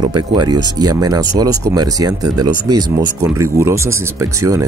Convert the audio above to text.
Agropecuarios y amenazó a los comerciantes de los mismos con rigurosas inspecciones.